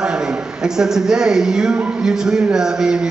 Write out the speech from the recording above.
Any. Except today, you tweeted at me and you